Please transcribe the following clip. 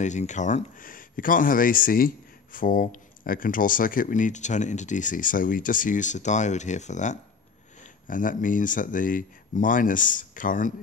Current. You can't have AC for a control circuit, we need to turn it into DC. So we just use the diode here for that. And that means that the minus current